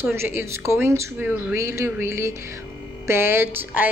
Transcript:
So it's going to be really, really bad.